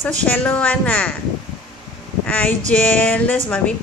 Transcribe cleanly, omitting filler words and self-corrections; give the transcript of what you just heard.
So shallow one ah. I jealous, mommy.